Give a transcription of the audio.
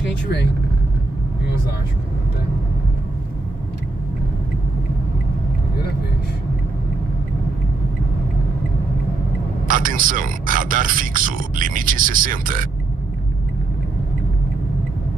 Que a gente vem em Osasco, tá? Primeira vez. Atenção, radar fixo, limite 60.